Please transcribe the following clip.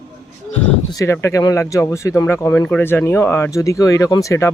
তো সেট আপটা কেমন লাগছে অবশ্যই তোমরা কমেন্ট করে জানিও। আর যদি কেউ এইরকম সেট আপ